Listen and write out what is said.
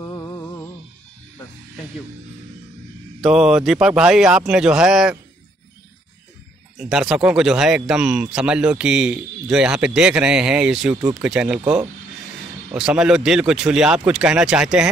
बस, thank you. तो दीपक भाई, आपने जो है दर्शकों को जो है एकदम समझ लो कि जो यहाँ पे देख रहे हैं इस यूट्यूब के चैनल को, वो समझ लो दिल को छू लिया। आप कुछ कहना चाहते हैं?